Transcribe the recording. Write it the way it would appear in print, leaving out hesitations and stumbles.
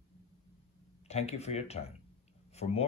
Thank you for your time. For more